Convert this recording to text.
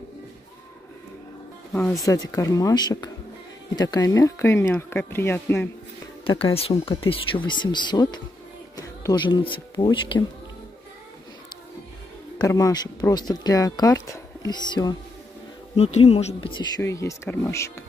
А сзади кармашек. И такая мягкая-мягкая, приятная. Такая сумка 1800. Тоже на цепочке. Кармашек просто для карт и все. Внутри, может быть, еще и есть кармашек.